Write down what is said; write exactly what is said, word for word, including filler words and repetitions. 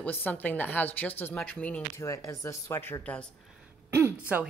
It was something that has just as much meaning to it as this sweatshirt does. So.